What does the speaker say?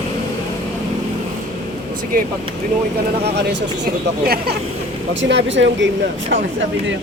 O sige, pag binuhay ka na nakakalesa, susunod ako. Pag sinabi sa'yo yung game na. Sabi niya.